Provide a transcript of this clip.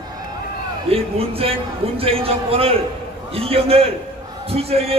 이 문재인 정권을 이겨낼 투쟁의.